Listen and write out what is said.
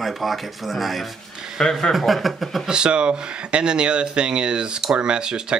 My pocket for the knife. Fair point. So, and then the other thing is Quartermaster's